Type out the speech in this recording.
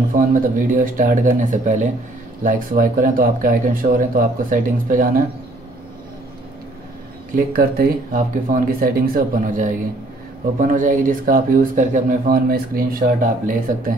Phone में। तो video start करने से पहले लाइक स्वाइप करें तो आपके आइकन शो हो रहे हैं, तो आपको सेटिंग्स पे जाना है। क्लिक करते ही आपके फ़ोन की सेटिंग्स ओपन हो जाएगी, जिसका आप यूज़ करके अपने फ़ोन में स्क्रीनशॉट आप ले सकते हैं।